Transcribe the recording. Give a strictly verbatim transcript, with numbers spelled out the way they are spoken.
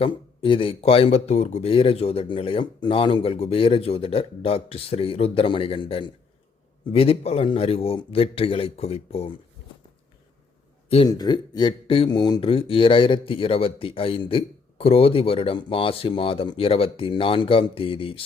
இது கோயம்புத்தூர் குபேர ஜோதிட நிலையம். நான் உங்கள் குபேர ஜோதிடர் டாக்டர் ஸ்ரீ ருத்ரமணிகண்டன். விதிப்பலன் அறிவோம், வெற்றிகளை குவிப்போம். இன்று எட்டு மூன்று ஈராயிரத்தி இருபத்தி ஐந்து, குரோதி வருடம் மாசி மாதம் இருபத்தி நான்காம் தேதி.